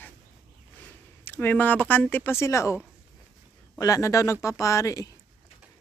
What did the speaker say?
May mga bakante pa sila oh. Wala na daw nagpapari eh.